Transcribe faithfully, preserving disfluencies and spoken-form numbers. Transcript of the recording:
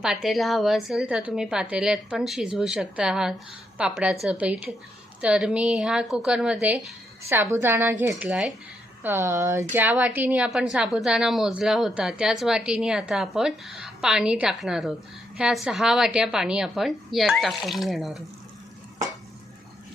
पातेलं हवं असेल तर तुम्ही पातेल्यात पण शिजवू शकता हा पापडाचं पीठ. तर मी ह्या कुकरमध्ये साबुदाणा घेतला आहे. ज्या वाटीने आपण साबुदाणा मोजला होता त्याच वाटीने आता आपण पाणी टाकणार आहोत. ह्या सहा वाट्या पाणी आपण यात टाकून घेणार आहोत.